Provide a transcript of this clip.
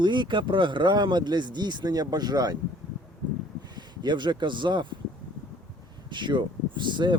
Велика програма для здійснення бажань. Я вже казав, що все.